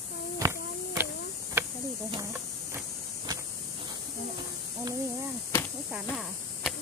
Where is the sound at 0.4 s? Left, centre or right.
Centre.